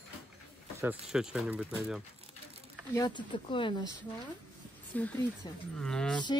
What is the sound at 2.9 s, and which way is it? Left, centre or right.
Speech, centre.